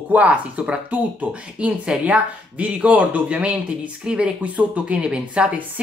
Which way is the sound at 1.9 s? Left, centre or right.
Centre.